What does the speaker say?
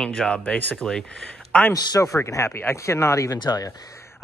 Job, basically. I'm so freaking happy. I cannot even tell you.